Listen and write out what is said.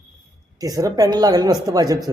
तिसरं पॅनल लागलं नसतं भाजपचं.